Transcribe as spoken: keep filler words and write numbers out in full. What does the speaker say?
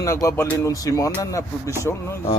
Na gua balin un simona na provision, no?